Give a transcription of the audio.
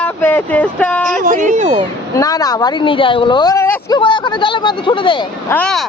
পেয়েছে স্টার। না না, বাড়ি নিয়ে যায় ওগুলো। রেস্কিউ করে ওখানে জলের মধ্যে ছুটে দে। হ্যাঁ।